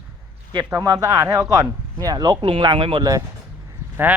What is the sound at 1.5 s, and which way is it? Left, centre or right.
Speech, right.